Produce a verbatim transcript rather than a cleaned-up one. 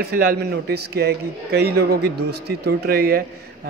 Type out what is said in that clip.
फ़िलहाल मैं नोटिस किया है कि कई लोगों की दोस्ती टूट रही है।